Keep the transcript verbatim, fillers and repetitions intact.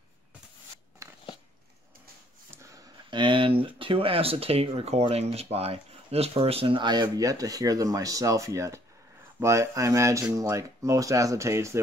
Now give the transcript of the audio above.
And two acetate recordings by this person. I have yet to hear them myself yet, but I imagine, like most acetates, they